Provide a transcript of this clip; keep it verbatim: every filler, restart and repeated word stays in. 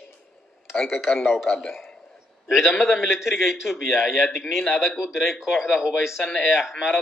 ጠንቅቀን እናውቃለን። Ciidamada militariga Itoobiya ayaa digniin adag u diray kooxda hubaysan ee Axmaarada.